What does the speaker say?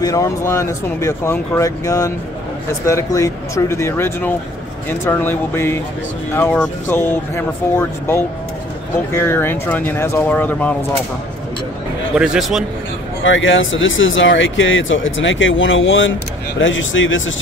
Be an arms line. This one will be a clone correct gun, aesthetically true to the original. Internally will be our cold hammer forged bolt carrier and trunnion, as all our other models offer. What is this one? All right, guys, so this is our AK. It's an AK-101, but as you see, this is